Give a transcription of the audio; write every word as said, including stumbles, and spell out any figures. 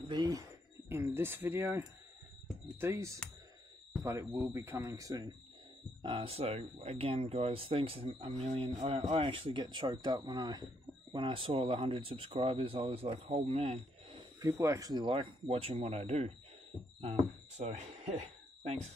Be in this video with these, but it will be coming soon. Uh, so again, guys, thanks a million. I, I actually get choked up when I when I saw the hundred subscribers. I was like, oh man, people actually like watching what I do. Um, so yeah, thanks.